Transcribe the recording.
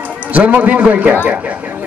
जन्मदिन गइका।